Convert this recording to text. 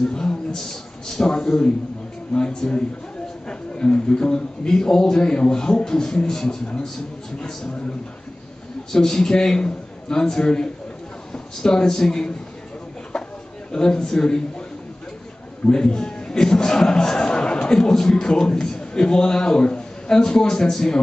Well, let's start early, like 9:30. And we're gonna meet all day and we hope we'll finish it, so let's start early. So she came, 9:30, started singing, 11:30, ready. It was finished. It was recorded in 1 hour. And of course that singer